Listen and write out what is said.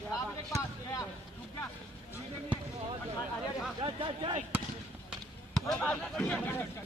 चल चल चल।